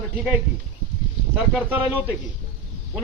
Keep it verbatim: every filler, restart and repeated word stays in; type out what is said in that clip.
ठीक आहे की सरकार चालायला होतं की.